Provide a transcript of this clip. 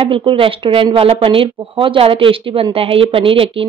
बिल्कुल रेस्टोरेंट वाला पनीर, बहुत ज़्यादा टेस्टी बनता है ये पनीर, यकीन।